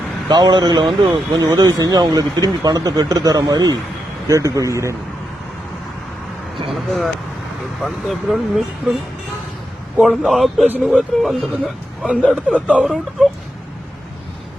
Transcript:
காவலர்களை வந்து கொஞ்சம் உதவி செஞ்சு அவங்களுக்கு திரும்பி பணத்தை பெற்றுத்தர மாதிரி கேட்டுக்கொள்கிறேன். பணத்தை எப்படி மீட் கொடுங்க. குழந்தை ஆப்ரேஷனுக்கு வந்ததுங்க. அந்த இடத்துல தவற விட்டுட்டோம்.